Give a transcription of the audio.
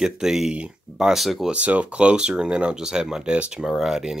Get the bicycle itself closer, and then I'll just have my desk to my right.